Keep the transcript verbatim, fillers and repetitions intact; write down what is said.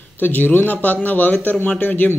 તો જીરુના પાકના વાવેતર માટે જે